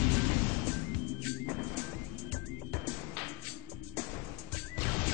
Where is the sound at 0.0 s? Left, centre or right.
Left.